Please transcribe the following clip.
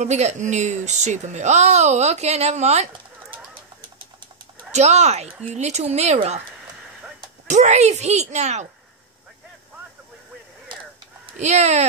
Probably get new super move. Oh, okay, never mind. Die, you little mirror. Brave Heat now. Yeah.